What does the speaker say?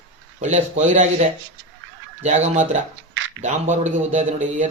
ಒಳ್ಳೆ ಸ್ಕ್ವೈರ್ ಆಗಿದೆ ಜಾಗ ಮಾತ್ರ. ಡಾಂಬರ್ ರೋಡ್ಗೆ ಉದ್ದ ಇದೆ ನೋಡಿ.